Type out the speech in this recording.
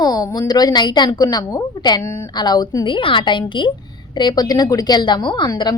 ముందు రోజు నైట్ అనుకున్నాము, 10 అలా అవుతుంది ఆ టైంకి. రేపొద్దున గుడికి వెళ్దాము అందరం.